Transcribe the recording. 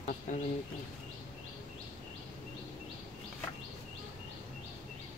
মাঝখানে।